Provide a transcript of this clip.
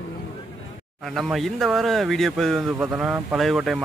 நம்ம இந்த வார வீடியோ பதிவு வந்து பார்த்தோன்னா பழையகோட்டை.